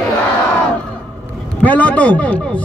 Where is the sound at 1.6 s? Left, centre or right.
Left.